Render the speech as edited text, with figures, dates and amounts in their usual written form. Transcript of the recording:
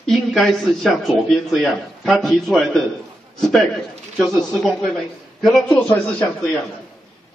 应该是像左边这样，他提出来的 spec 就是施工规范，可他做出来是像这样的。